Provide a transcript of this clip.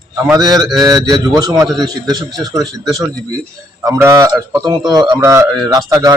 আমাদের যে যুব সমাজ আছে সিদ্ধেশ্বর, বিশেষ করে সিদ্ধেশ্বর জিপি, আমরা প্রথমত আমরা রাস্তাঘাট।